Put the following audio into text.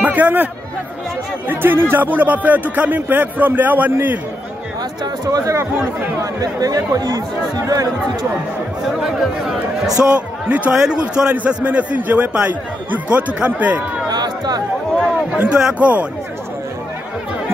Makenge, ithini injabulo bafethu coming back from leya 1-0? Sithokoze kakhulu futhi, bengekho easy, silwele ukuthi ithole. So nijwayele ukuzithola nisesimeni esinje whereby you've got to come back. Into yakhona.